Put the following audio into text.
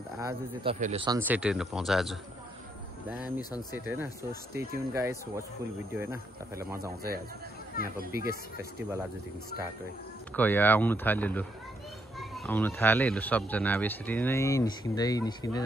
आज चाहिँ तपाईँहरूले सनसेट हेर्नु पाउँछ आज, दामी सनसेट होइन। So stay tune guys, watch full video होइन, तपाईँहरूलाई मजा आउँछ है। आज यहाँको बिगेस्ट फेस्टिभल आजदेखि स्टार्ट है। यहाँ आउनु थाल्यो लु, आउनु थाल्यो लु सबजना। अब यसरी नै निस्किँदै निस्किँदै।